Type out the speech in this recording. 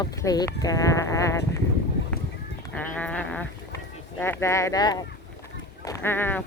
เค้กกัน ได้ได้ได้